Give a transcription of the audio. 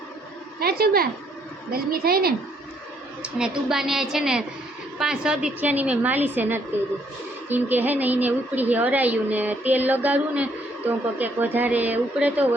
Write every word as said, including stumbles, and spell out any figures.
સાચું બા, ગરમી થઈ ને? ને તુબાને આ છે ને પાંચ છ દી થયાની મેં માલિશે નથી કરી, કેમ કે હે ને એને ઉપડી હે અરાયું ને તેલ લગાડું ને તો હું કહું ક્યાંક વધારે ઉપડે તો.